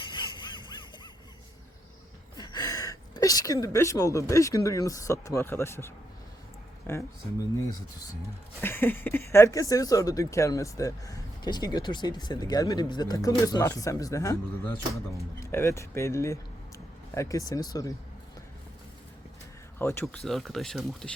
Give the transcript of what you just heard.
5 gündür, 5 mi oldu? 5 gündür Yunus'u sattım arkadaşlar. Sen beni niye satıyorsun ya? Herkes seni sordu dün kermeste. Keşke götürseydik seni de. Gelmedin bize. Takılmıyorsun artık sen bizle ha? Benim burada daha çok adamım var. Evet belli. Herkes seni soruyor. Hava çok güzel arkadaşlar, muhteşem.